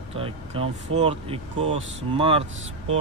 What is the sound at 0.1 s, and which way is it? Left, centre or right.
Speech, centre.